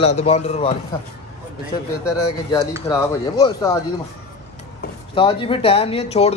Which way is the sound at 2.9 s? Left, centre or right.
Centre.